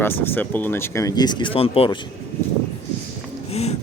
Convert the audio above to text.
Все полуничками. Індійський слон поруч.